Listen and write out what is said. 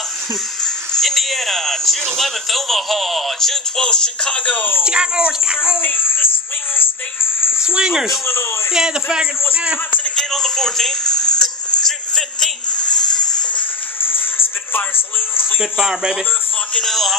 Indiana, June 11th, Omaha. June 12th, Chicago. Chicago, Chicago. 13th, the Swing State. Swingers. Of Illinois. Yeah, the faggot. Wisconsin again on the 14th. June 15th. Spitfire Saloon, Cleveland, Spitfire, baby. Motherfucking Ohio.